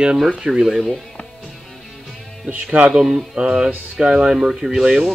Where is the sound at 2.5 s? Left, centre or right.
Right.